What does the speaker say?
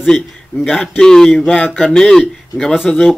Ng'ate baakane nga basazeewo.